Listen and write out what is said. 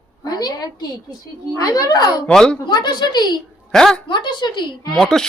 হয়নি? আর কি কিছু কি আমি বলবো? বল। মটরশুঁটি। হ্যাঁ, মটরশুঁটি। মটর।